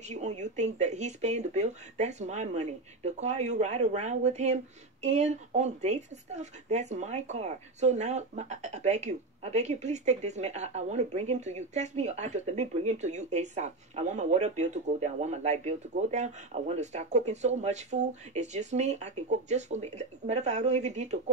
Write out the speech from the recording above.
You own, you think that he's paying the bill? That's my money. The car you ride around with him in on dates and stuff, that's my car. So now, I beg you, please take this man. I want to bring him to you. Text me your address. Let me bring him to you ASAP. I want my water bill to go down. I want my light bill to go down. I want to start cooking so much food. It's just me. I can cook just for me. Matter of fact, I don't even need to cook.